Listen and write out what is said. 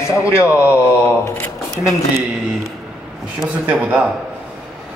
싸구려 필름지 씌웠을 때보다.